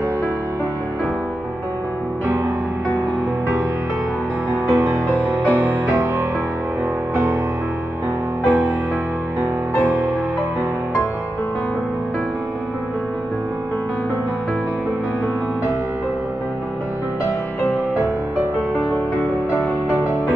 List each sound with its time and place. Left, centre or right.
4.6 s music: right
5.1 s music: right
8.5 s music: right